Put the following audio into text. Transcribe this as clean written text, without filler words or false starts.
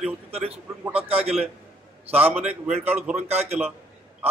होती, तरी सुप्रीम कोर्टात काय गेले? 6 महिने वेळ काढून धोरण काय केलं?